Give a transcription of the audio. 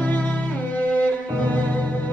(no speech)